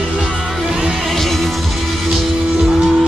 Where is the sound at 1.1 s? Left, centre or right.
Centre.